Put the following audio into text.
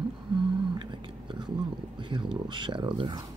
Can I get this little, he had a little shadow there.